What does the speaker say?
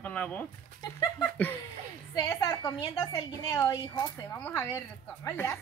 Con la voz. César comiéndose el guineo y José, vamos a ver cómo le hace.